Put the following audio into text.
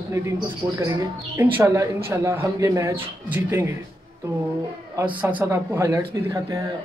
अपनी टीम को सपोर्ट करेंगे। इंशाल्लाह इंशाल्लाह हम ये मैच जीतेंगे। तो आज साथ साथ आपको हाइलाइट्स भी दिखाते हैं।